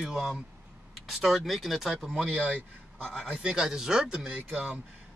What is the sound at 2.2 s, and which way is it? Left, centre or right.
Speech, centre.